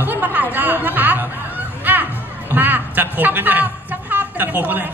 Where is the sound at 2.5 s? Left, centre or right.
Right.